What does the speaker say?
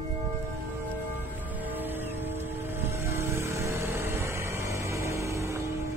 (no speech)